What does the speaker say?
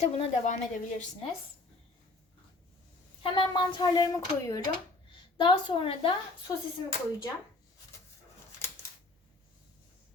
Buna devam edebilirsiniz. Hemen mantarlarımı koyuyorum. Daha sonra da sosisimi koyacağım.